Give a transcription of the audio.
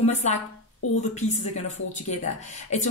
Almost like all the pieces are going to fall together. It's